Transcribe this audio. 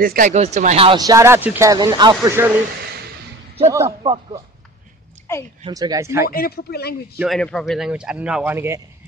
This guy goes to my house. Shout out to Kevin, Alpha Shirley. Shut the fuck up. Hey, I'm sorry, guys. No inappropriate language. No inappropriate language. I do not want to get.